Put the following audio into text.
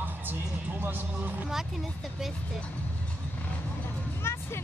Martin ist der Beste. Martin.